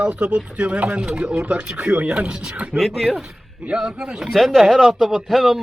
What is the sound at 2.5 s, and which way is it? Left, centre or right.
Speech, right.